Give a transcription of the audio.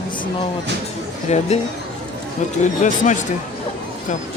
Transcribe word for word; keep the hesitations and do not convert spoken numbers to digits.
Знову тут ряди. Готують, бачите,